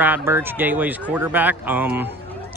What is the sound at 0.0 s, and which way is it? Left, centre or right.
Speech, centre.